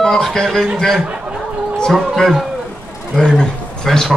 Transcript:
Gemacht, Gerlinde. Super. Freue mich. Das letzte Mal.